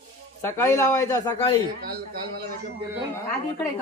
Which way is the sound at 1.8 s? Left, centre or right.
Right.